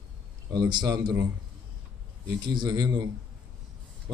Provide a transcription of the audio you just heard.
Олександру, який загинув.